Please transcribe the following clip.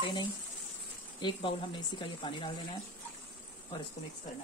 नहीं, एक बाउल हमने इसी का ये पानी डाल देना है और इसको मिक्स करना है।